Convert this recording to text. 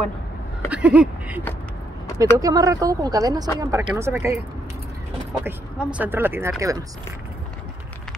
Bueno. Me tengo que amarrar todo con cadenas, oigan, para que no se me caiga. Ok, vamos a entrar a la tienda a ver qué vemos.